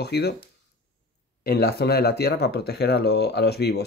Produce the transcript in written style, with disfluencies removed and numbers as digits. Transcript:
Cogido en la zona de la tierra para proteger a los vivos.